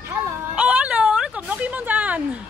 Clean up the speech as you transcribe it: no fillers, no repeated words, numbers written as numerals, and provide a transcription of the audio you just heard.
Hallo. Oh, hallo. Er komt nog iemand aan.